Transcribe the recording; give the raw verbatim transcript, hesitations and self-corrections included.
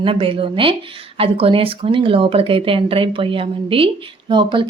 బెలూనే. అది కొనేసుకొని ఇంక లోపలికైతే ఎంటర్ అయిపోయామండి. లోపలికి.